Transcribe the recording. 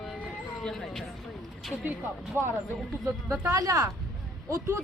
Софійка, два рази. Отут, Наталя! Отут.